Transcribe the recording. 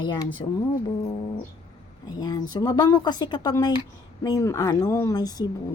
Ayan, sumubo. Ayan, so mabango kasi kapag may sibuyas.